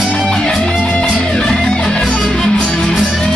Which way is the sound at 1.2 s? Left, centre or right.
Left.